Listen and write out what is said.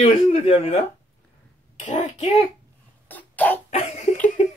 이게 무슨 소리야, 민아?